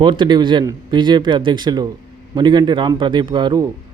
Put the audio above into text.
Fourth division BJP అధ్యక్షులు మునిగంటి రామ్ ప్రదీప్ గారు.